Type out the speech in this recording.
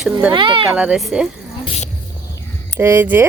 সুন্দর একটা কালার এসে। তো এই যে।